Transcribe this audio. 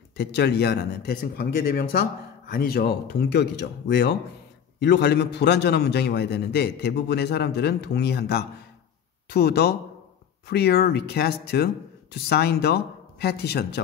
that절 이하라는 that은 관계대명사 아니죠. 동격이죠. 왜요? 일로 가려면 불완전한 문장이 와야 되는데 대부분의 사람들은 동의한다. To the prior request to sign the petition. 자,